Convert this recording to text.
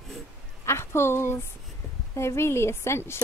Apples, they're really essential.